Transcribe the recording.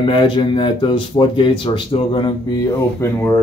Imagine that those floodgates are still going to be open where